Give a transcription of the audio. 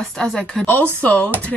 Best as I could. Also, today